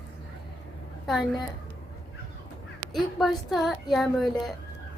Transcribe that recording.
Yani ilk başta yani böyle.